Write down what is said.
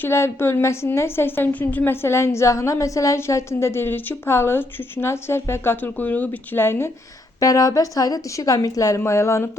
Bitkilər bölməsindən 83-cü məsələnin izahına. Məsələnin şərtində deyilir ki, palıd, küknar, sərv və qatırquyruğu bitkilərinin bərabər sayda dişi qametləri mayalanıbdır.